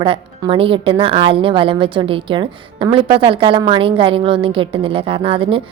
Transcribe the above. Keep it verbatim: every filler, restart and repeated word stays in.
നമ്മുടെ മണി കെട്ടുന്ന ആലിനെ വലം വെച്ചുകൊണ്ടിരിക്കുകയാണ്. നമ്മളിപ്പോൾ തൽക്കാലം മണിയും കാര്യങ്ങളും ഒന്നും കെട്ടുന്നില്ല, കാരണം അതിന്.